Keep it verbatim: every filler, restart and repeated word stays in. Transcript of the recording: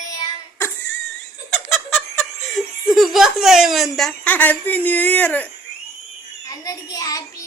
శుభోదయం అంట. Happy new year. అందరికీ హ్యాపీ.